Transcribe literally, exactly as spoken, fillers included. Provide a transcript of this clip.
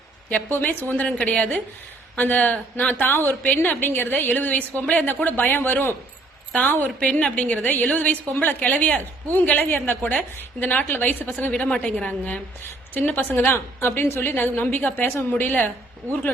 எப்பவுமே சுதந்திரம் கிடையாது. அந்த நான் தான் ஒரு பெண் அப்படிங்கிறத எழுபது வயசு பொம்பளை இருந்தா கூட பயம் வரும். தான் ஒரு பெண் அப்படிங்கிறத எழுபது வயசு பொம்பளை கிளவியா பூங்கிளவியா இருந்தா கூட இந்த நாட்டுல வயசு பசங்க விட மாட்டேங்கிறாங்க. சின்ன பசங்க தான் அப்படின்னு சொல்லி ந- நம்பிக்கை பேச முடியல. ஊருக்குள்ள.